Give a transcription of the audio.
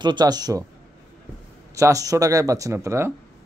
400 টাকায় পাচ্ছেন আপনারা।